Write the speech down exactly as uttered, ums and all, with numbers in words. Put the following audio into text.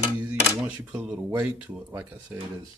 Easy. And once you put a little weight to it, like I said, it's